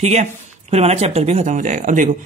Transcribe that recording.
ठीक है, फिर हमारा चैप्टर भी खत्म हो जाएगा। अब देखो।